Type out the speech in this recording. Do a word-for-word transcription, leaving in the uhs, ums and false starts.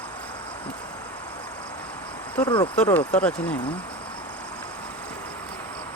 또르륵 또르륵 떨어지네요.